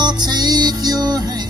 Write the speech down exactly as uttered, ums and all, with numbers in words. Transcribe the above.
I'll take your hand.